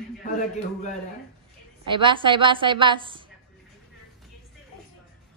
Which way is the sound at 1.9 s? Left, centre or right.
Centre.